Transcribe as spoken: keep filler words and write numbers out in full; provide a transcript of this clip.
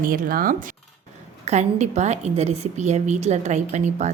பண்ணிடலாம். கண்டிப்பாக இந்த ரெசிப்பியை வீட்டில் ட்ரை பண்ணி பார்த்து.